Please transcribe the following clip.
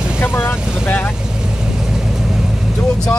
We come around to the back. Dual exhaust.